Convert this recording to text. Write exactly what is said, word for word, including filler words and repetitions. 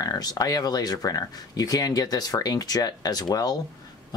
Printers. I have a laser printer. You can get this for inkjet as well.